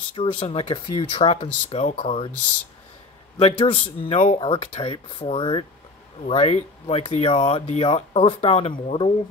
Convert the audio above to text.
And like a few trap and spell cards. Like, there's no archetype for it, right? Like the Earthbound Immortal.